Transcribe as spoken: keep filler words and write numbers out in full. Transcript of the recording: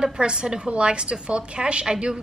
The person who likes to fold cash, I do.